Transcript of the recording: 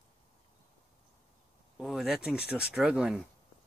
Oh, that thing's still struggling.